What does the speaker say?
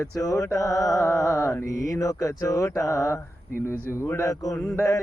చోట నేనొక చోట నిన్ను చూడకుండా.